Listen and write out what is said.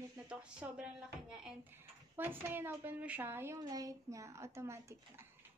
Na to, sobrang laki niya. And once na in-open mo siya, yung light niya, automatic na.